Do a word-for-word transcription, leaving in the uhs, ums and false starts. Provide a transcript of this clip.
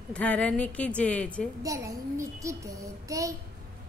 ధరణికి జేజే. ధరణికి జయ.